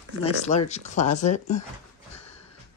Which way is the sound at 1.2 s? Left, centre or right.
Left.